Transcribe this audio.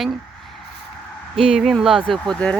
І він лазив по деревах.